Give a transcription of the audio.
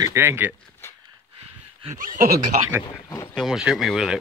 Yank it. Oh, God. He almost hit me with it.